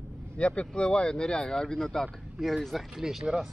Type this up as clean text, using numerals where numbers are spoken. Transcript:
Я підпливаю, ниряю, а він отак. Я за клешні раз.